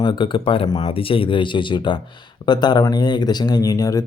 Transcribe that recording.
വർക്കൊക്കെ പരമാവധി ചെയ്ത് കഴിച്ച് വെച്ചു കേട്ടോ. അപ്പോൾ തറപണി ഏകദേശം കഴിഞ്ഞ് കഴിഞ്ഞാൽ ഒരു